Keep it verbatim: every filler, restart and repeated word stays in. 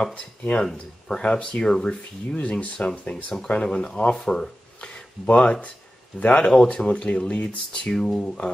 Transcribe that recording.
End. Perhaps you're refusing something, some kind of an offer, but that ultimately leads to uh,